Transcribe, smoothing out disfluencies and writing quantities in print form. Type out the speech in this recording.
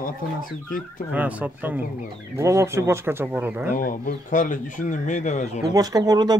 Ota-onasi ketdi. Ha, sotdingmi? Bular вообще boshqacha порода, ha? Ava, bu карлик ishini mayda. Bu boshqa порода.